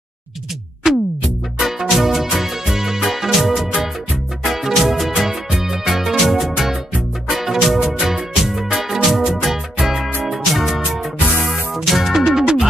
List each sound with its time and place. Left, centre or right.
0.8 s music: centre